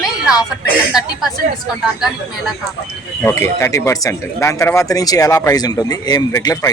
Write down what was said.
ఇలా ఆఫర్ పెట్టాం, 30% discount, organic Mela కాబట్టి. ఓకే, 30%. దాని తర్వాత నుంచి ఎలా ప్రైస్ ఉంటుంది? ఏం రెగ్యులర్ ప్రైస్?